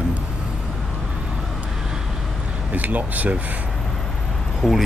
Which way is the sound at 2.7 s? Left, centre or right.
Right.